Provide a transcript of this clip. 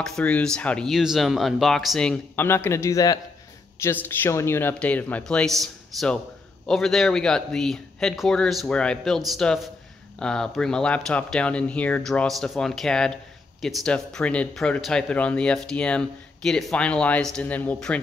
Walkthroughs, how to use them, unboxing. I'm not going to do that, just showing you an update of my place. So over there we got the headquarters where I build stuff, bring my laptop down in here, draw stuff on CAD, get stuff printed, prototype it on the FDM, get it finalized, and then we'll print.